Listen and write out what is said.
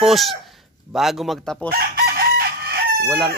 Bago magtapos, walang